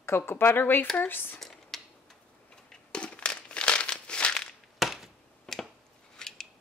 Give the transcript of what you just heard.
Cocoa butter wafers.